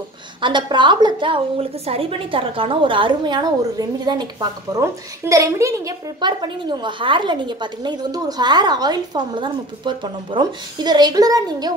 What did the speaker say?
அந்த ப்ராப்ளத்தை அவங்களுக்கு சரி பண்ணி தர்றதுக்கான ஒரு அருமையான ஒரு ரெமெடி தான் இன்றைக்கி பார்க்க போகிறோம். இந்த ரெமெடியை நீங்கள் ப்ரிப்பேர் பண்ணி நீங்கள் உங்கள் ஹேரில் நீங்கள் பார்த்தீங்கன்னா இது வந்து ஒரு ஹேர் ஆயில் ஃபார்மில் தான் நம்ம ப்ரிப்பேர் பண்ண போகிறோம். இதை ரெகுலராக நீங்கள்